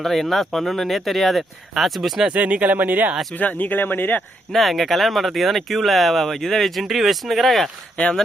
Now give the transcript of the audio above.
என்ன பண்ணணுன்னே தெரியாது. ஆச்சு புஷ்னா சரி நீ கல்யாணம் பண்ணிறியா, ஆச்சு புஷ்னா நீ கல்யாணம் பண்ணிறியா, என்ன இங்கே கல்யாணம் பண்ணுறதுக்கு தானே க்யூவில் இதை வச்சு இன்டர்வியூ வச்சுன்னுக்குறாங்க. அந்த.